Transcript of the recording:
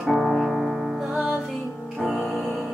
Lovingly.